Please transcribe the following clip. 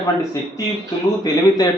శక్తియుక్తులు, తెలివితేటలు.